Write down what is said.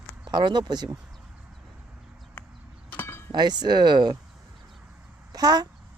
바로 넣어보지 뭐. 나이스. 파.